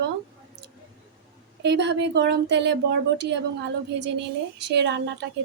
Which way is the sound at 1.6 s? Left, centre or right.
Right.